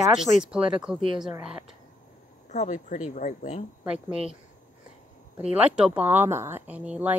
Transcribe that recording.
Ashley's political views are at? Probably pretty right wing. Like me. But he liked Obama, and he liked.